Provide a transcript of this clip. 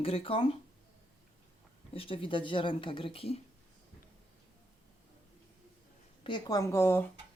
Gryką. Jeszcze widać ziarenka gryki. Piekłam go.